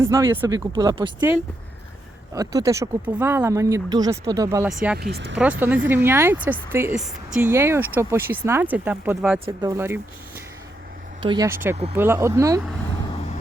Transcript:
Знов я собі купила постіль. От ту те, що купувала, мені дуже сподобалась якість. Просто не зрівняється з тією, що по 16, там по 20 доларів. То я ще купила одну.